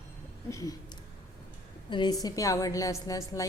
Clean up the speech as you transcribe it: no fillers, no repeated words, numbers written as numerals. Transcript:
Recipe आवडल्या असल्यास like.